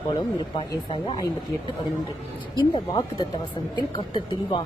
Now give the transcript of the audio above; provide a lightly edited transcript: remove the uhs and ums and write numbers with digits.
போலவும் இருப்பாய். ஏசாயா 58:11. இந்த வாக்குத்தத்த வசனத்தில் கர்த்தர் தெளிவாக